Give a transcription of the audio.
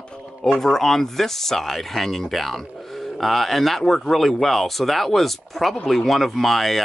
Over on this side hanging down. And that worked really well. So that was probably one of my